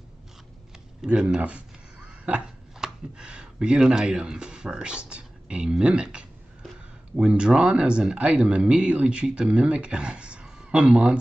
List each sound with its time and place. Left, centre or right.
1.0 s speech: centre
7.2 s speech: right